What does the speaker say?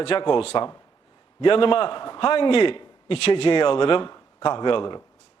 Olsam yanıma hangi içeceği alırım? Kahve alırım.